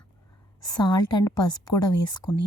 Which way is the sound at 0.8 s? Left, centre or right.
Centre.